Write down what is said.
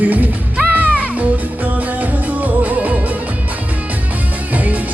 모두 떠나고.